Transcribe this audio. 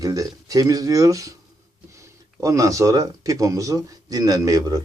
Şekilde temizliyoruz. Ondan sonra pipomuzu dinlenmeye bırakıyoruz.